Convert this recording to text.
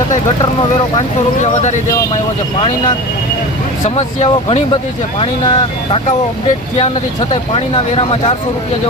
છતાંય ગટરનો વેરો 500 રૂપિયા વધારી દેવામાં આવ્યો છે. પાણીના સમસ્યાઓ ઘણી બધી છે. પાણીના ટાંકાઓ અપડેટ થયા નથી, છતાંય પાણીના વેરામાં 400 રૂપિયા જેવો.